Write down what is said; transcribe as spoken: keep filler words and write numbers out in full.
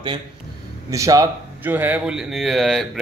हैं। निशात जो है वो।